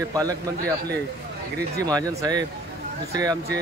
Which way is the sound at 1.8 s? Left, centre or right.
Centre.